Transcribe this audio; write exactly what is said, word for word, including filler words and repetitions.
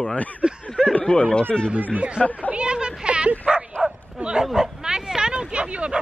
Right? Boy, lost it in this. We have a pass for you. Look, my son will give you a